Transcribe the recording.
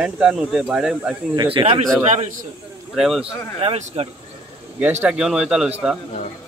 Rent car न्हू ते भाडे, I think. Travels. Travels. Travels गाडी. गेस्टाक घेवन वयतालो दिसता.